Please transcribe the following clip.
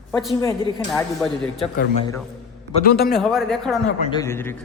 પછી મેં જરીક છે ને આજુબાજુ જરીક ચક્કર માર્યો. બધું તમને સવારે દેખાડવાનું હોય, પણ જોઈ જરીક.